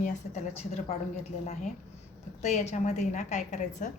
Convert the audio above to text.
मी असं त्याला छिद्र पाडून घेतलेलं आहे. फक्त याच्यामध्ये ना काय करायचं,